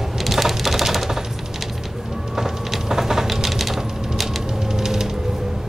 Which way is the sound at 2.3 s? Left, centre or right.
Centre.